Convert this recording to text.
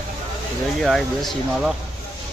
જોઈ લ્યો, આ દેશી માલો.